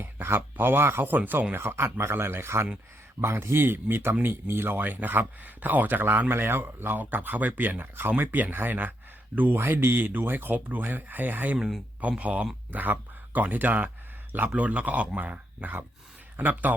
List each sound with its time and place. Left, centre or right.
0.0 s speech: right
1.5 s speech: right
14.5 s speech: right